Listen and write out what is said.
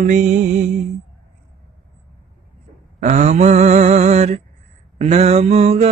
তুমি আমার নাম।